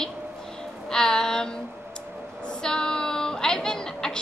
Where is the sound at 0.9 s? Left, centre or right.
Centre.